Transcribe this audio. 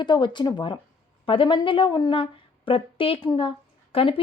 వచ్చిన వరం. 10 మందిలో ఉన్న ప్రత్యేకంగా.